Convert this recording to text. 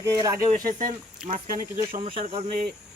এর আগেও এসেছেন, মাঝখানে কিছু সমস্যার কারণে।